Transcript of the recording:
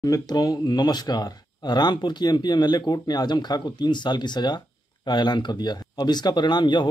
मित्रों नमस्कार। रामपुर की MP MLA court ने आजम खां को 3 साल की सज़ा का ऐलान कर दिया है। अब इसका परिणाम यह।